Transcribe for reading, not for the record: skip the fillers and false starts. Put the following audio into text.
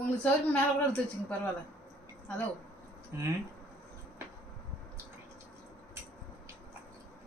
உங்களுக்கு சௌரியமா மேலே கூட எடுத்து வச்சுங்க, பரவாயில்ல. ஹலோ. ம்.